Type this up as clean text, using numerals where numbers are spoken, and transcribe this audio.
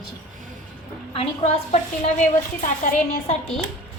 आणि क्रॉस पट्टीला व्यवस्थित आकार येण्यासाठी.